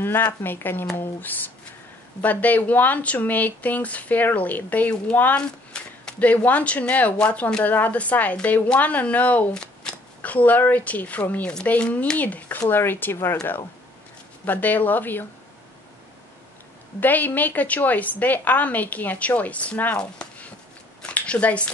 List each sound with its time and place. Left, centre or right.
0.0 s speech: left
14.4 s speech: left
17.0 s speech: left
20.0 s chopping: centre
21.0 s a sound: centre